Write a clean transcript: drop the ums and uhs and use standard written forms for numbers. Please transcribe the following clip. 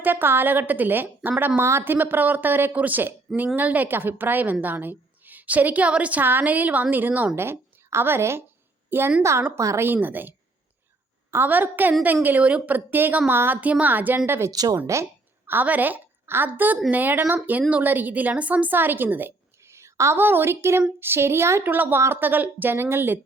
കാലഘട്ടത്തിലെ നമ്മുടെ മാധ്യമപ്രവർത്തകരെക്കുറിച്ച് നിങ്ങളുടെയൊക്കെ അഭിപ്രായം എന്താണ്? ശരിക്കും അവർ ചാനലിൽ വന്നിരുന്നുകൊണ്ട് അവരെ എന്താണ് പറയുന്നത്? അവർക്കെന്തെങ്കിലും ഒരു പ്രത്യേക മാധ്യമ അജണ്ട വെച്ചുകൊണ്ട് അവരെ അത് നേടണം എന്നുള്ള രീതിയിലാണ് സംസാരിക്കുന്നത്. അവർ ഒരിക്കലും ശരിയായിട്ടുള്ള വാർത്തകൾ ജനങ്ങളിൽ.